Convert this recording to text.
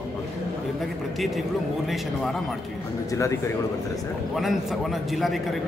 ಅದರಿಂದಾಗಿ ಪ್ರತಿ ತಿಂಗಳು ಮೂರನೇ ಶನಿವಾರ ಮಾಡ್ತೀವಿ. ಒಂದು ಜಿಲ್ಲಾಧಿಕಾರಿಗಳು ಬರ್ತಾರೆ ಸರ್? ಒಂದೊಂದು ಜಿಲ್ಲಾಧಿಕಾರಿಗಳು.